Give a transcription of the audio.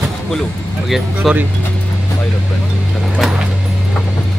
10. Okay, sorry. Pilot. Pilot.